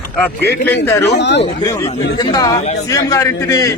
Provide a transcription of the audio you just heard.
గేట్లు ఎత్తారు. కింద సీఎం గారింటిని.